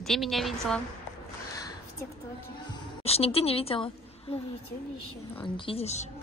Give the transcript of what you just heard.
Где меня видела? В ТикТоке. Больше нигде не видела? Ну, в Ютубе еще. Видишь?